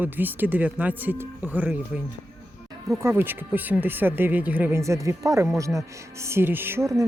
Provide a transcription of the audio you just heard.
219 гривень. Рукавички по 79 гривень за дві пари, можна сірі з чорним.